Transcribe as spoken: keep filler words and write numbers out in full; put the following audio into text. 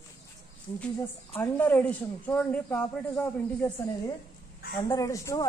Integers under addition. చూడండి, properties of integers అనేది under addition.